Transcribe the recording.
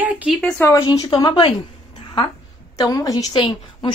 E aqui, pessoal, a gente toma banho, tá? Então, a gente tem um